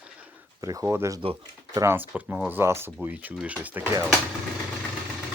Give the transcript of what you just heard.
Приходиш до транспортного засобу і чуєш ось таке. От.